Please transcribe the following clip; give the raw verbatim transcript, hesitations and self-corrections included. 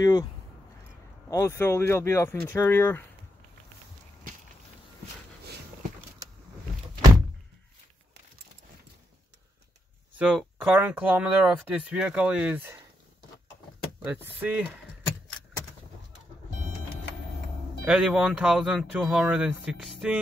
You also a little bit of interior. So current kilometer of this vehicle is, let's see, eighty-one thousand two hundred sixteen.